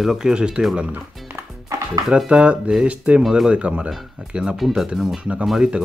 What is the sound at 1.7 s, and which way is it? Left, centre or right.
Music, right.